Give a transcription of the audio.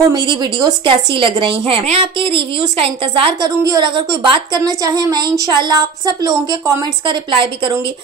मेरी वीडियोस कैसी लग रही हैं। मैं आपके रिव्यूज का इंतजार करूंगी और अगर कोई बात करना चाहे मैं इंशाल्लाह आप सब लोगों के कमेंट्स का रिप्लाई भी करूंगी।